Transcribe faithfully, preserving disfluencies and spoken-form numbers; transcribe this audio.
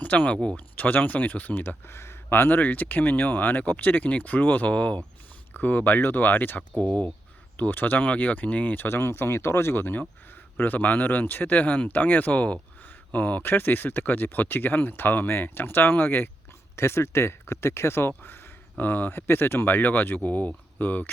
짱짱하고 저장성이 좋습니다. 마늘을 일찍 캐면요, 안에 껍질이 굉장히 굵어서 그 말려도 알이 작고 또 저장하기가 굉장히 저장성이 떨어지거든요. 그래서 마늘은 최대한 땅에서 어, 캘 수 있을 때까지 버티게 한 다음에 짱짱하게 됐을 때 그때 캐서 어, 햇빛에 좀 말려 가지고 그.